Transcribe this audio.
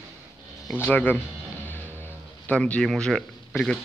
в загон, там, где им уже приготовили.